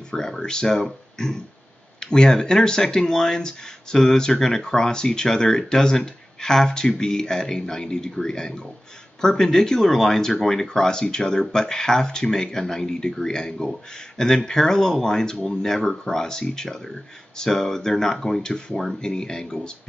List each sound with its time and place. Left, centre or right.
0.1 s speech: centre
2.0 s a sound: centre
2.3 s speech: centre